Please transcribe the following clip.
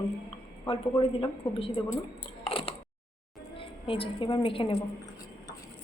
অল্প করে দিলাম, খুব বেশি দেবো না। এই যে এবার মেখে নেব।